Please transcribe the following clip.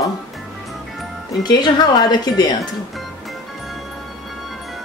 Tem queijo ralado aqui dentro.